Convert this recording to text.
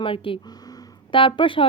আর কি। তারপর।